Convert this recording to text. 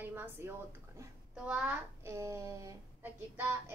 りますよとかね。あとは、さっき言った、